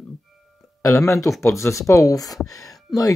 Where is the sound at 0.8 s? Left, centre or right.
Left.